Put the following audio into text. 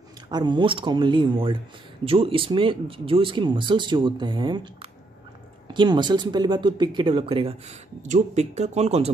Are most commonly involve. जो इसके muscles जो होते हैं कि मसल्स में पहली बात तो पिग के डेवलप करेगा। जो पिग का कौन कौन सा